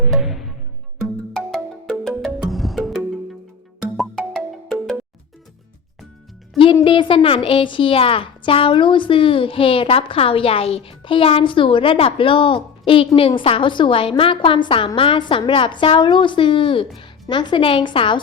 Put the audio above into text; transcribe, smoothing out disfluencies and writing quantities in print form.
ยินดีสนั่นเอเชีย จ้าวลู่ซือเฮรับข่าวใหญ่ ทะยานสู่ระดับโลก อีกหนึ่งสาวสวยมากความสามารถสำหรับเจ้าลู่ซือ นักแสดงสาว